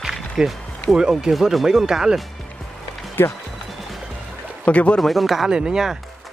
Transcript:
Kìa, ui ông kia vớt được mấy con cá liền. Kìa, ông kia vớt được mấy con cá liền đấy nha.